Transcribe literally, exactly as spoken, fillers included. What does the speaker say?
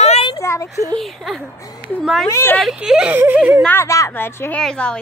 Staticky. Is mine staticky? Not that much. Your hair is always.